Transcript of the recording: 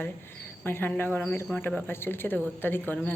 মানে ঠান্ডা গরম এরকম একটা ব্যাপার চলছে তো, অত্যাধিক গরমে।